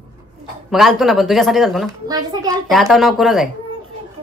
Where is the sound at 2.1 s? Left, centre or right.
Centre.